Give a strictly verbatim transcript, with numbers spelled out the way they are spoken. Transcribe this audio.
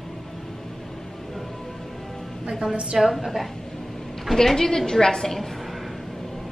Like on the stove? Okay. I'm gonna do the dressing.